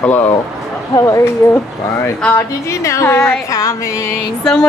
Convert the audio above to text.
Hello. How are you? Bye. Oh, did you know we were coming? Someone.